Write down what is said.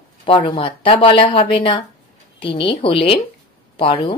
পরমাত্মা বলা হবে না। তিনি হলেন পরম।